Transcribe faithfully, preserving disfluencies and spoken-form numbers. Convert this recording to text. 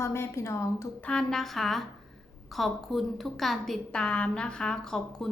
พ่อแม่พี่น้องทุกท่านนะคะ ขอบคุณทุกการติดตามนะคะ ขอบคุณ